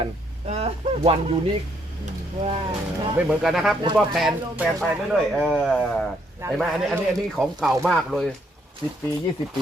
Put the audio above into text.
เออ One unique ว้า ไม่เหมือนกันนะครับผมก็แปลนไปเรื่อยๆเออเห็นไหมอันนี้ของเก่ามากเลย10 ปี20 ปี